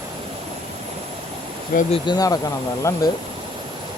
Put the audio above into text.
ശ്രദ്ധിച്ച് നടക്കണം, വെള്ളമുണ്ട്.